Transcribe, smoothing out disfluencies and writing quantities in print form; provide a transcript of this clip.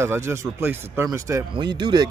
I just replaced the thermostat. When you do that,